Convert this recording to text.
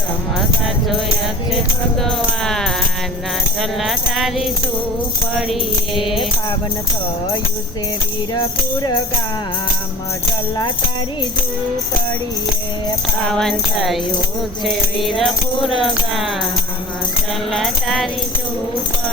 ચમત્કાર જોયા છે ભગવાન, જલા તારી ઝૂંપડીએ. પાવન થયું છે વીરપુર ગામ, જલા તારી ઝૂંપડીએ. પાવન થયું છે વીરપુર ગામ, જલા તારી ઝૂંપડીએ.